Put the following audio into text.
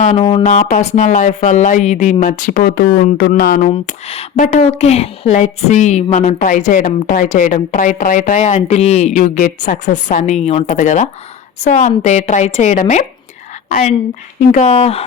నా personal life వల్ల ఇది మర్చిపోతూ ఉంటున్నాను. But okay, let's see. మనం ట్రై చేయడం, ట్రై చేయడం, try try try until you get success అని ఉంటుంది కదా. సో అంతే, ట్రై చేయడమే. అండ్ ఇంకా.